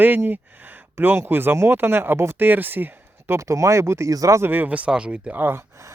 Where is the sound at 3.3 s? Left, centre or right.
Right.